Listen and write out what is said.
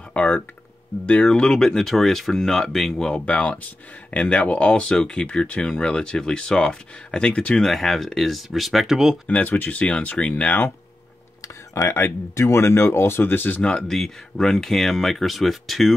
They're a little bit notorious for not being well balanced, and that will also keep your tune relatively soft. I think the tune that I have is respectable, and that's what you see on screen now. I do want to note also this is not the Runcam Microswift 2.